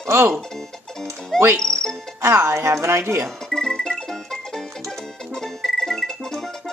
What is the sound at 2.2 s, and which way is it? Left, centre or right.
Speech, right.